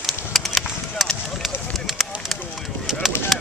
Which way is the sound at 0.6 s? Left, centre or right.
Centre.